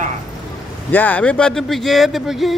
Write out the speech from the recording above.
Ya, ve, pate un piquete, porque.